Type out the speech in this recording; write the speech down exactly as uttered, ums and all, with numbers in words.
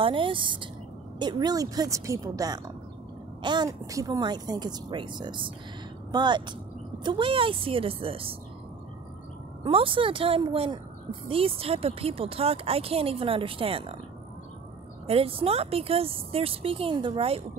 Honest, it really puts people down. And people might think it's racist. But the way I see it is this. Most of the time when these type of people talk, I can't even understand them. And it's not because they're speaking the right